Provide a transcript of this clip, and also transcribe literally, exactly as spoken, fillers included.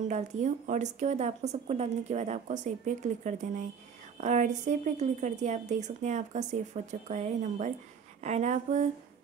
डालती हूँ। और इसके बाद आपको सबको डालने के बाद आपको सेव पे क्लिक कर देना है। और सेव पे क्लिक कर दिया, आप देख सकते हैं आपका सेव हो चुका है नंबर। एंड आप।